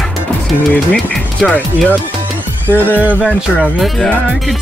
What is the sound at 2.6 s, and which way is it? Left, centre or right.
Music, left.